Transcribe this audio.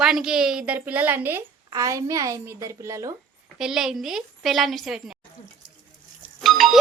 వానికి ఇద్దరు పిల్లలు అండి. ఆయమ్మి ఇద్దరు పిల్లలు. పెళ్ళి అయింది, పెళ్ళాన్ని ఇడిచిపెట్టిన.